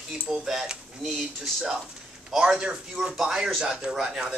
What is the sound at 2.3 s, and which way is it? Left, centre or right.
Speech, centre.